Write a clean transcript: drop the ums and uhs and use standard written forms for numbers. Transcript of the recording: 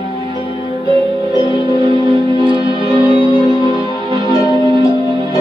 (no speech)